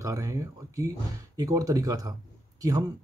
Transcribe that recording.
बता रहे हैं कि एक और तरीका था कि हम।